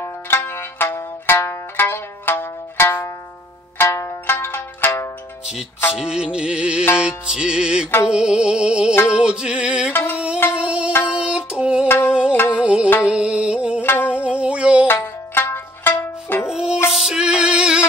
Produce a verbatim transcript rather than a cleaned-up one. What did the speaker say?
七日五時ごとよ。不思。